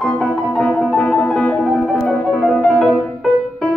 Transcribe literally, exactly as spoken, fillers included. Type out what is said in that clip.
(no speech)